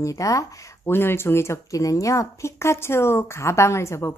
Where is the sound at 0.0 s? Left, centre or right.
Left.